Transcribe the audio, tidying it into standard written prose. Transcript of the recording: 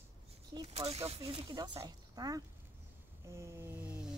Que foi o que eu fiz e que deu certo, tá?